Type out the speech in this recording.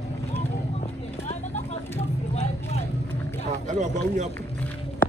Ah, ɛna wakɔ wonya.